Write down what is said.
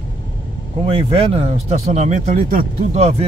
Como é inverno, o estacionamento ali tá tudo a ver.